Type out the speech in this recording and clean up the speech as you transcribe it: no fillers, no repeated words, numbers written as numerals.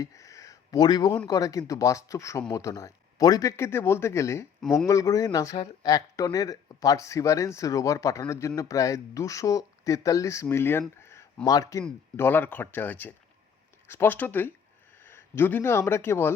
পরিবহন করা কিন্তু বাস্তবসম্মত নয়। পরিপ্রেক্ষিতে বলতে গেলে মঙ্গল গ্রহে নাসার 1 টনের পার্সিভারেন্স রোভার পাঠানোর জন্য প্রায় 243 মিলিয়ন মার্কিন ডলার খরচা হয়েছে। স্পষ্টতই যদি না আমরা কেবল